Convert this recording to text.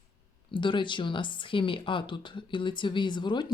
До речі, у нас в схемі А тут і лицьові, і зворотні.